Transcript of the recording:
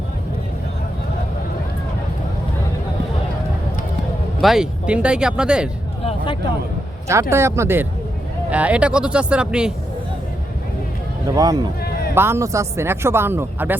ভাই, তিনটাই কি আপনাদের? চারটাই আপনাদের। এটা কত চাচ্ছেন আপনি? এটা 52। 52 চাচ্ছেন, 152। আর।